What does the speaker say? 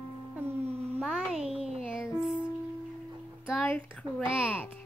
Mine is dark red.